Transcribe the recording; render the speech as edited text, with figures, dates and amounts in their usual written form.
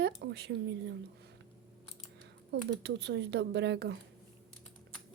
8 milionów. Oby tu coś dobrego.